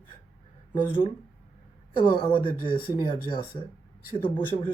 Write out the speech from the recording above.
নজরুল এবং আমাদের যে সিনিয়র যে আছে সে তো বসে বসে।